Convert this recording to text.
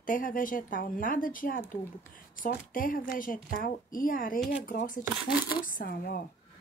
Terra vegetal, nada de adubo, só terra vegetal e areia grossa de construção, ó.